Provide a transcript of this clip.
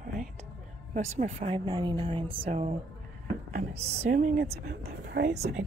Right? Most of them are $5.99, so I'm assuming it's about that price. I